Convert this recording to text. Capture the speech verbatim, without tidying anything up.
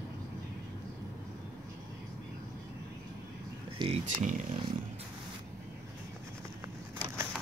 A ten.